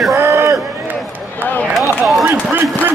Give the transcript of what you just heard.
3, 3, 3.